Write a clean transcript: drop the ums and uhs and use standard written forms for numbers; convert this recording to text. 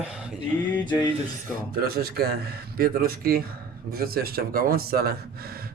Idzie, idzie wszystko. Troszeczkę pietruszki wrzucę jeszcze w gałązce, ale